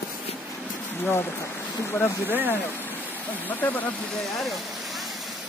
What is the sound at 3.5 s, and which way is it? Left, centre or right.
Speech, left.